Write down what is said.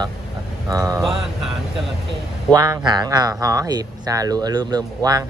ว่านหางจระเข้ ว่างหางหอหีบซาลืมว่าง